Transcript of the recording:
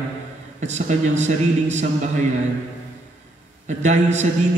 At sa kanyang sariling sambahayan. At dahil sa di